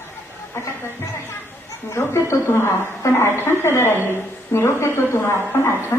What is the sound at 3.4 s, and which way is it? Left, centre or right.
A woman's voice, left.